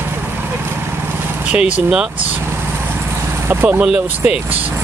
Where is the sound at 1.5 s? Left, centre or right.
Right.